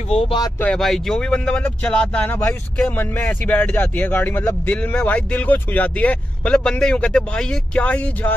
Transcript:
वो बात तो है भाई, जो भी बंदा मतलब चलाता है ना भाई, उसके मन में ऐसी बैठ जाती है गाड़ी, मतलब दिल में भाई, दिल को छू जाती है। मतलब बंदे यूं कहते हैं भाई ये क्या ही जा।